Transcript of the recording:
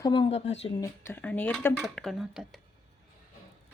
खमंग भाजून निघतं आणि एकदम पटकन होतात.